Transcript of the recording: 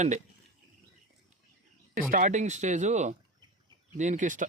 అండి. Starting stage దీనికి.